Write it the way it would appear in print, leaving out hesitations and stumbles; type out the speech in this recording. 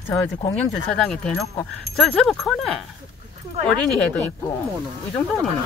저 공영 주차장에 대놓고 저 제법 크네. 어린이회도 있고 이 정도면.